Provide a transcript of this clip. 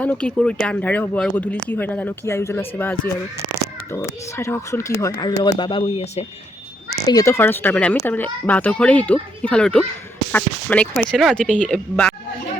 জানো কি কৰোঁ এতিয়া, আন্ধাৰে হ'ব আৰু গধূলি কি হয় নাজানো, কি আয়োজন আছে বা আজি আৰু। তো চাই থাককচোন কি হয়। আৰু লগত বাবা বহি আছে। সিহঁতৰ ঘৰ আছোঁ তাৰমানে আমি, তাৰমানে বাহঁতৰ ঘৰে সেইটো সিফালৰটো। তাত মানে খুৱাইছে ন আজি পেহী বা।